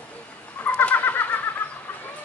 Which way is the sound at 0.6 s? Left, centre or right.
Left.